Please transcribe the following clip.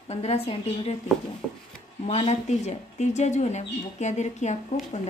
15 centimetre त्रिज्या। माना त्रिज्या जो है ना वो क्या दे रखी है आपको? 15।